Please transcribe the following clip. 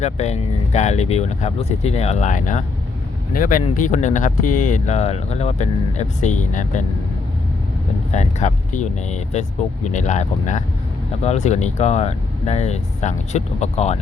จะเป็นการรีวิวนะครับลูกศิษย์ที่เรียนออนไลน์นะ อันนี้ก็เป็นพี่คนหนึ่งนะครับที่เราก็เรียกว่าเป็น FC นะเป็นแฟนคลับที่อยู่ใน Facebook อยู่ในไลน์ผมนะ แล้วก็รู้สึกวันนี้ก็ได้สั่งชุดอุปกรณ์